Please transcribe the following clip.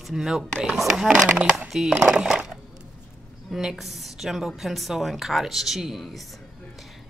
Milk base. I have it underneath the NYX Jumbo Pencil and Cottage Cheese.